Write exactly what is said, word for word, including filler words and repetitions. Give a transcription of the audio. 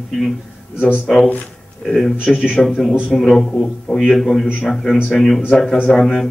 Film został w sześćdziesiątym ósmym roku po jego już nakręceniu zakazany.